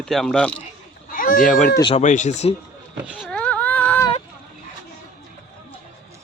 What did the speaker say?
আমরা দিয়াবাড়িতে সবাই এসেছি।